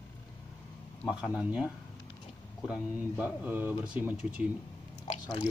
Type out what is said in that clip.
Makanannya, kurang bersih mencuci sayur.